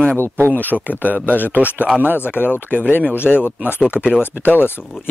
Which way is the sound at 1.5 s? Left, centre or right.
Right.